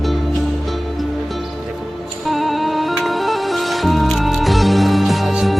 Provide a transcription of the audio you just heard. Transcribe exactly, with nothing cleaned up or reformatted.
দেখুন। আজ।